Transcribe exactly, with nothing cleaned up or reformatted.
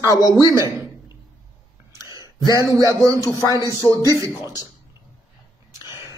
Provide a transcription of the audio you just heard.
Our women, then we are going to find it so difficult.